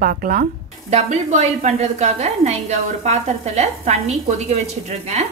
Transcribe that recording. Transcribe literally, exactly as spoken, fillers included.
பார்க்கலாம். Double boil பண்ணுறதுக்காக நான் இங்கே ஒரு பாத்திரத்தில் தண்ணி கொதிக்க வச்சிட்ருக்கேன்.